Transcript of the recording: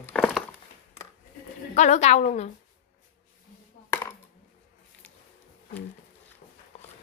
Có lưỡi câu luôn nè. Ừ.